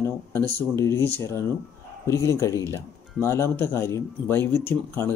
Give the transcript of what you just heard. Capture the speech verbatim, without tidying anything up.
മനസ്സുകൊണ്ട് ഇഴുകിച്ചേരാനോ ഒരിക്കലും കഴിയില്ല. നാലാമത്തെ കാര്യം, വൈവിധ്യം കാണുക.